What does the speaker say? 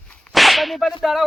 ખબર નહીં પડતી દાડા.